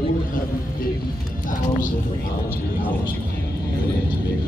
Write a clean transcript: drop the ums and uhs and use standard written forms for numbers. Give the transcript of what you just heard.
450,000 volunteer hours went in to make.